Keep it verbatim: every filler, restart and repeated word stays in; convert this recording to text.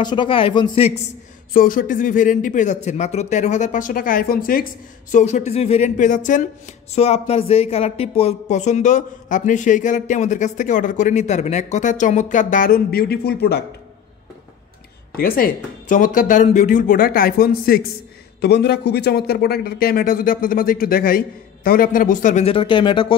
পাঁচশো টাকা iPhone six চৌষট্টি জিবি ভেরিয়েন্টটি পেয়ে যাচ্ছেন। মাত্র তেরো হাজার পাঁচশো টাকা আইফোন সিক্স চৌষট্টি জিবি ভেরিয়েন্ট পেয়ে যাচ্ছেন। সো আপনার যেই কালারটি পছন্দ, আপনি সেই কালারটি আমাদের কাছ থেকে অর্ডার করে নিতে পারবেন। এক কথায় চমৎকার, দারুণ, বিউটিফুল প্রোডাক্ট, ঠিক আছে? চমৎকার, দারুণ, beautiful product iPhone six. তো বন্ধুরা, খুবই চমৎকার প্রোডাক্ট। এটার ক্যামেরাটা যদি আপনাদের মাঝে একটু দেখাই, তাহলে আপনারা বুঝতে পারবেন যে এটার ক্যামেরাটা।